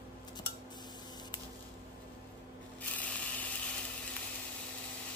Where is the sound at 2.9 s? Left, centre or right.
Centre.